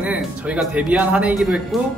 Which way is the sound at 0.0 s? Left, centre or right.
Centre.